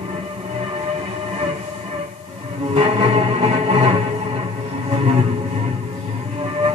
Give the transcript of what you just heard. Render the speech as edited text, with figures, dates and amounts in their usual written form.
(no speech)